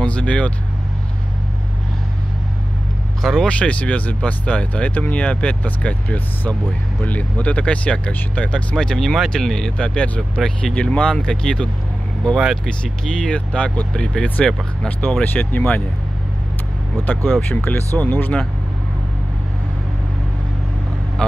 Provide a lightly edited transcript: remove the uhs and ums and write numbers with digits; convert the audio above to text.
Он заберет хорошее себе поставит, а это мне опять таскать придется с собой. Блин, вот это косяк, короче. Так, смотрите внимательнее. Это опять же про Хегельман, какие тут бывают косяки, так вот при прицепах, на что обращать внимание. Вот такое, в общем, колесо нужно.